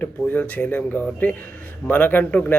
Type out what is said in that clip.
పూజలు చేయలేము కాబట్టి మనకంటూ.